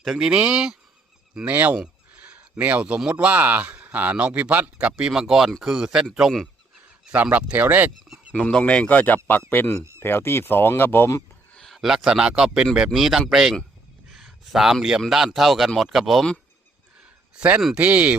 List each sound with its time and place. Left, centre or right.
0.0 s speech: centre
0.3 s speech: centre
1.5 s speech: right
1.8 s a sound: centre
3.1 s speech: centre
4.9 s speech: centre
7.0 s speech: right
8.3 s speech: centre; by 11.1 s left
11.5 s a sound: centre
12.7 s speech: centre
14.1 s a sound: centre
15.0 s speech: centre
17.7 s speech: centre